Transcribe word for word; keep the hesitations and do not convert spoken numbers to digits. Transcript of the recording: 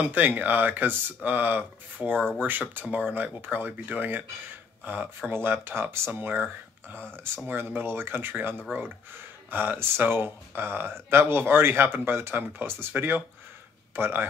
Thing, because uh, uh, for worship tomorrow night, we'll probably be doing it uh, from a laptop somewhere, uh, somewhere in the middle of the country on the road. Uh, so uh, that will have already happened by the time we post this video, but I